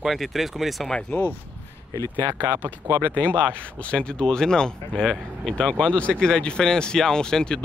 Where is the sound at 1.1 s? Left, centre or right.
Left.